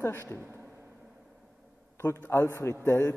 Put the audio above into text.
Steht, drückt Alfred Dell.